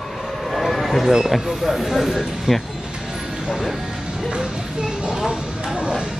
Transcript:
Here's that one. Yeah.